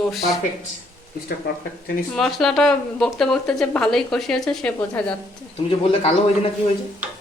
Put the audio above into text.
Perfect, mister perfectionist. মশলাটা বকতে বকতে যে ভালোই কষিয়েছে সে বোঝা যাচ্ছে। তুমি যে বললে কালো হয়েছে না কি হয়েছে?